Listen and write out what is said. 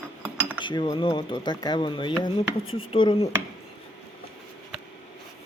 Чи воно ото таке воно є. Ну, по цю сторону.